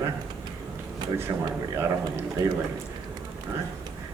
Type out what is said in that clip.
ಯೋಚನೆ ಮಾಡಬೇಡಿ, ಆರಾಮಾಗಿ, ಧೈರ್ಯವಾಗಿ. ಹಾಂ.